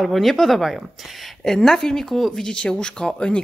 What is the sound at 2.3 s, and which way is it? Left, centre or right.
Speech, centre.